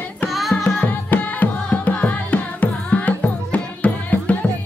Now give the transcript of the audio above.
साथ हो बालमा।